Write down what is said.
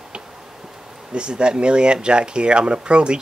This is that milliamp jack here. I'm going to probe each